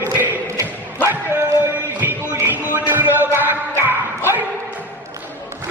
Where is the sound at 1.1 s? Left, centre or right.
Right.